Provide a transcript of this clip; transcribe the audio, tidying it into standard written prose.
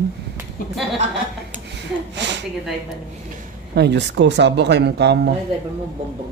Sige, driver ni. Ay, Diyos ko, sabo kayo mong kama. Ay, driver mo, bongbong.